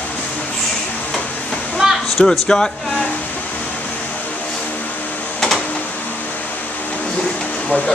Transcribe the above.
Come on. Let's do it, Scott.